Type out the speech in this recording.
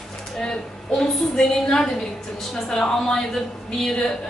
Olumsuz deneyimler de biriktirmiş. Mesela Almanya'da bir yeri